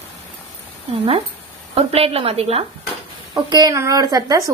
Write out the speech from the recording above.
நம்ம ஒரு பிளேட்ல மாத்திக்கலாம். ஓகே, நம்மளோட சத்தை.